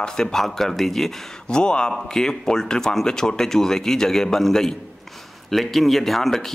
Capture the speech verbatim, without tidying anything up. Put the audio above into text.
से भाग कर दीजिए, वो आपके पोल्ट्री फार्म के छोटे चूज़े की जगह बन गई। लेकिन ये ध्यान रखिए।